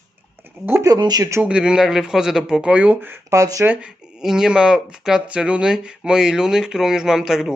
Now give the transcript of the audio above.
Głupio bym się czuł, gdybym nagle wchodzę do pokoju, patrzę i nie ma w klatce Luny, mojej Luny, którą już mam tak długo.